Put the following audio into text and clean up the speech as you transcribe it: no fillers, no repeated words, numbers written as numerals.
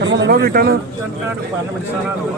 Parliament స్థానాల.